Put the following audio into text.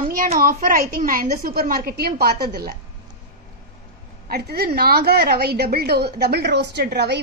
கம்மியான offer I think நான் எந்த சூப்பர் மார்க்கெட்லயும் பார்த்ததில்ல. அடுத்தது நாகா ரவை, டபுள் ரோஸ்டட் ரவை.